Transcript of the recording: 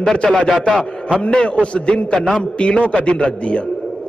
अंदर चला जाता। हमने उस दिन का नाम टीलों का दिन रख दिया।